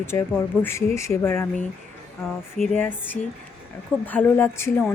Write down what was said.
পরিচয় পর্ব শেষ, এবার আমি ফিরে আসছি। আর খুব ভালো লাগছিল।